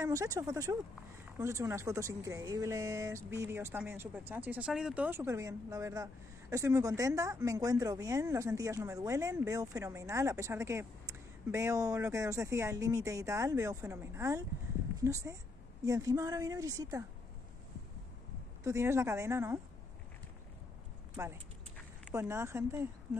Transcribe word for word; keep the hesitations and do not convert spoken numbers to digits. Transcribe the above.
Hemos hecho photoshoot. Hemos hecho unas fotos increíbles, vídeos también súper chachis. Ha salido todo súper bien, la verdad. Estoy muy contenta, me encuentro bien, las lentillas no me duelen, veo fenomenal, a pesar de que veo lo que os decía, el límite y tal, veo fenomenal. No sé. Y encima ahora viene brisita. Tú tienes la cadena, ¿no? Vale. Pues nada, gente. No